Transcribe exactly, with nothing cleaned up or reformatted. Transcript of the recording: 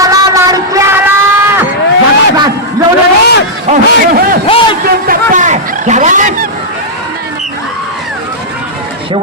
आला, लाडक्या आला. शाबास, येऊ दे. हो, हो, हो, हो, टप्पा आहे. शाबास.